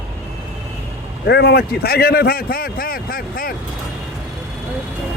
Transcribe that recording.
এ মামা কি থাক, এনে থাক থাক থাক থাক থাক।